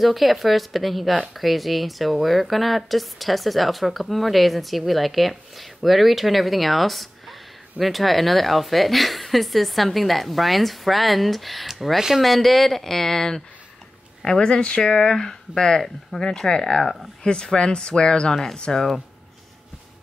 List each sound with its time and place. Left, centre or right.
0.0 s speech: centre
16.3 s speech: centre
16.8 s speech: centre
17.2 s speech: centre